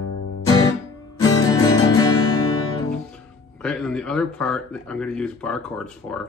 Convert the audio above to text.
Okay, and then the other part that I'm going to use bar chords for.